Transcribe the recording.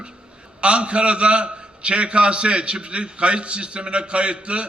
Ankara'da ÇKS, çiftlik kayıt sistemine kayıtlı.